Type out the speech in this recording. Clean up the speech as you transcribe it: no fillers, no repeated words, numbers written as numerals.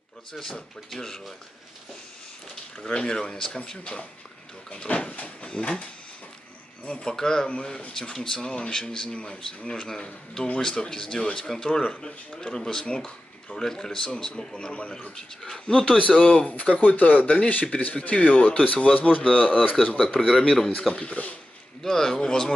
Процессор поддерживает программирование с компьютера этого контроллера. Но пока мы этим функционалом еще не занимаемся. Нам нужно до выставки сделать контроллер, который бы смог управлять колесом, смог его нормально крутить. Ну, то есть в какой-то дальнейшей перспективе, то есть, возможно, скажем так, программирование с компьютера. Да, его возможно.